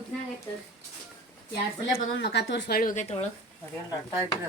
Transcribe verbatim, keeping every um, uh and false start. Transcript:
ಎರಡು ಸಲ ಬಂದೊಂದು ಮಕ ತೋರ್ಸಿ ಹೊಳ್ಳಿ ಹೋಗೈತೆ ಒಳಗೆ. ಅದೇನು ರಟ್ಟ ಐತ್ರಿ.